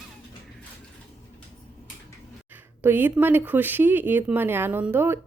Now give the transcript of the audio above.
তো ঈদ মানে খুশি, ঈদ মানে আনন্দ।